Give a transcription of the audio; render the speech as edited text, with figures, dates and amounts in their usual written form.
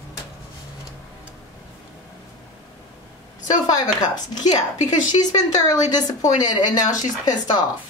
So Five of Cups. Yeah, because she's been thoroughly disappointed and now she's pissed off.